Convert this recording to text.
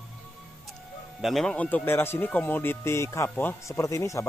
Dan memang untuk daerah sini komoditi kapol seperti ini, sahabat.